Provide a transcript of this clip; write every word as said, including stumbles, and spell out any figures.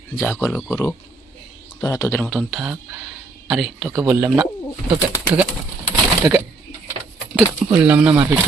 যা করবে করুক, তোরা তোদের মতন থাক। আরে তোকে বললাম না, তোকে তোকে তোকে তোকে বললাম না মারপিট।